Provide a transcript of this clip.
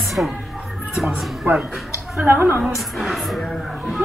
Timasi, why? Fela, ɔna ho nti.